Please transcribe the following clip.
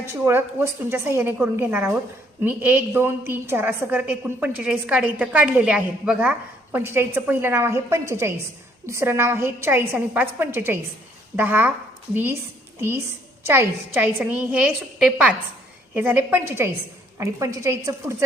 ची ओळख वस्तूंच्या साह्याने करून घेणार आहोत. मी 1, 2, 3, 4 असं करत एकूण 45 काडे इथं काढलेले आहेत. बघा, 45चं पहिलं नाव आहे 45, दुसरं नाव आहे 40 आणि 5 45, 10, 20, 30, 40, 40 आणि हे सुट्टे 5, हे झाले 45. आणि 45चं पुढचं.